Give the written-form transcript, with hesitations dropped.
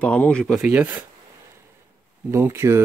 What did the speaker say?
Apparemment, j'ai pas fait gaffe. Donc